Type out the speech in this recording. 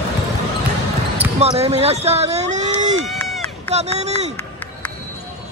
Come on, Amy. Nice job, Amy. Good job, Amy.